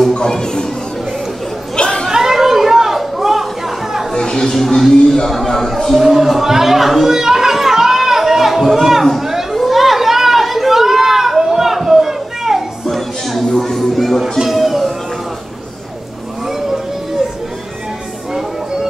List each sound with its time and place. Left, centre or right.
0.1 s music: left
1.8 s chatter: left
2.0 s chatter: centre
4.1 s chatter: centre
5.9 s chatter: centre
12.8 s a sound: centre
13.9 s music: centre
16.4 s vehicle: centre